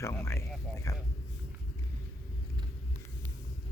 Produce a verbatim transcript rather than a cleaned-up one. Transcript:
ช่องใหม่นะครับ